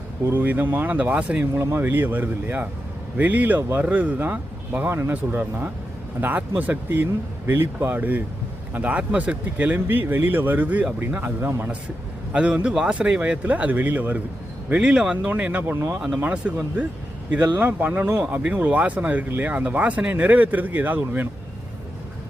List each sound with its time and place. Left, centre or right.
0.3 s speech: right
1.5 s speech: right
5.4 s speech: right
12.3 s speech: centre
14.7 s speech: centre
15.6 s speech: right
15.9 s speech: centre
17.6 s speech: right